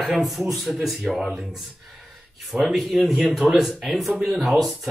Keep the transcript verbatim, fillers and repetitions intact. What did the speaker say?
Am Fuße des Johrlings. Ich freue mich, Ihnen hier ein tolles Einfamilienhaus